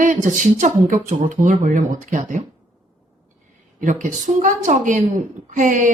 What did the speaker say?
이제 진짜 본격적으로 돈을 벌려면 어떻게 해야 돼요? 이렇게 순간적인 쾌.